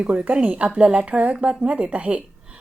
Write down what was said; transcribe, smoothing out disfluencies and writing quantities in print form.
कुलकर्णी आपल्याला ठळक बातम्या देत आहे.